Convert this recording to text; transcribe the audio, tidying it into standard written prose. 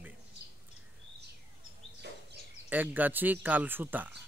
এক গাছি কালসুতা।